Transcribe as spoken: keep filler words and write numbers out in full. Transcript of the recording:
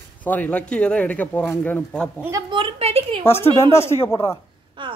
Sorry, lucky எதை எடுக்க போகிறாங்கன்னு பார்ப்போம். இங்க ஒரு பெடிகிரி. ஃபஸ்ட்டு டென்டாஸ்டிக்கை போடுறா.